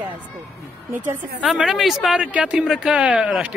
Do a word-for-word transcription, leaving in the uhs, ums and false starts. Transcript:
इसको नेचर से। हाँ मैडम, इस बार क्या थीम रखा है राष्ट्रीय?